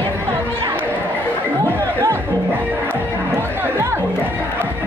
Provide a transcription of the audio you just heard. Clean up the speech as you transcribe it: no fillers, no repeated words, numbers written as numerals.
Mira. 1, 2. 1, 2.